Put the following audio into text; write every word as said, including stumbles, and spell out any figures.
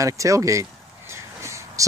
Tailgate.